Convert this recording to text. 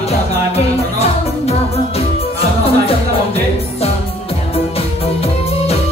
多謝晒。記心啊，多謝晒王子。